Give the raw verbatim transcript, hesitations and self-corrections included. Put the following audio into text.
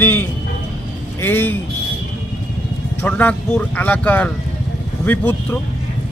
এই ছোটনাগপুর এলাকার ভূমিপুত্র।